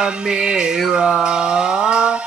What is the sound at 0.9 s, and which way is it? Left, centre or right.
Mantra, centre.